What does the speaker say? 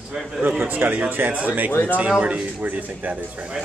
Real quick, Scotty, your chances of making the team, where do you think that is right now?